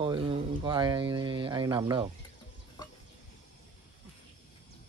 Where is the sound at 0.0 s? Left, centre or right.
Right.